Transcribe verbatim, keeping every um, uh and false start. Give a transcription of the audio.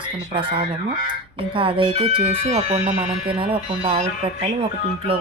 ప్రసాదము. ఇంకా అదైతే చేసి ఒక కుండ మనం తినాలి, ఒక కుండ ఆవుకు పెట్టాలి, ఒకటి ఇంట్లో.